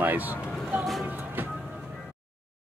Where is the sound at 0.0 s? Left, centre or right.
Right.